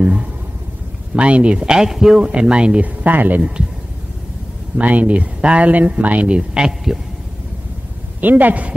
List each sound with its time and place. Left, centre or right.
0.0 s a sound: centre
1.1 s speech: centre
4.7 s speech: centre
8.2 s speech: right